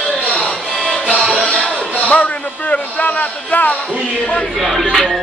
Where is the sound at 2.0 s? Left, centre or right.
Left.